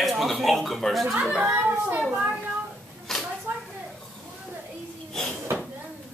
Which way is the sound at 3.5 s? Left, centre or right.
Right.